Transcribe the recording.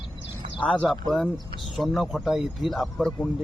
आज आपण सोन्नखोटा येथील अप्पर कुंडे.